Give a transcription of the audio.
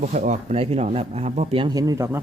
บ่ค่อยออกปานใดพี่น้องนะครับบ่เปียงเห็นอยู่ดอกเนาะ